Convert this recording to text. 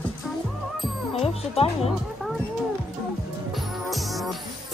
Ayaw, sa tayo.